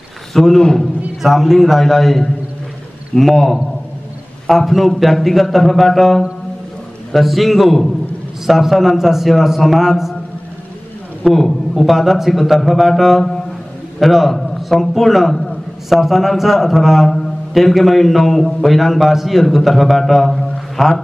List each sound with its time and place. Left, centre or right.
0.3 s a man's voice: centre
0.6 s a man's voice: centre
1.2 s a man's voice: centre
3.1 s a man's voice: centre
4.5 s a man's voice: centre
11.2 s a man's voice: centre